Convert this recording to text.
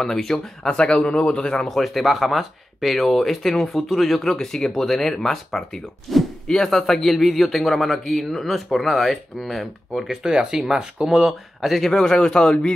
WandaVision. Han sacado uno nuevo, entonces a lo mejor este baja más, pero este en un futuro yo creo que sí que puede tener más partido. Y ya está, hasta aquí el vídeo. Tengo la mano aquí, no es por nada, es porque estoy así más cómodo. Así es que espero que os haya gustado el vídeo.